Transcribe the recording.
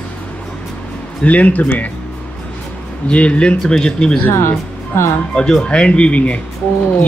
Length में है, ये लेंथ में जितनी भी जरी है। और जो हैंड वीविंग है।